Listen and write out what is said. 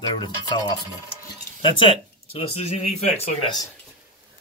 There it fell off me. That's it. So this is an easy fix. Look at this.